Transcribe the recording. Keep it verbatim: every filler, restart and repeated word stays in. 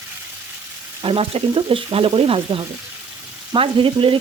আর মাছটা কিন্তু বেশ ভালো করেই ভাজতে হবে। মাছ ভেজে তুলে।